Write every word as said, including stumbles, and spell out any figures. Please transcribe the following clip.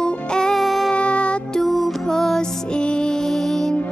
Er du hos en.